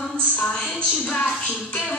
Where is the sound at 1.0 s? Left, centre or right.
Left.